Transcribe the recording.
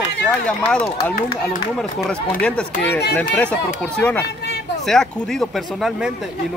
Se ha llamado a los números correspondientes que la empresa proporciona, se ha acudido personalmente y